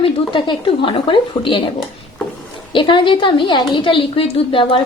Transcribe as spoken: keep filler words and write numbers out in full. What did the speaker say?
আমি দুধটাকে একটু ঘন করে ফুটিয়ে নেব। এখানে যেহেতু আমি এক লিটার লিকুইড দুধ ব্যবহার।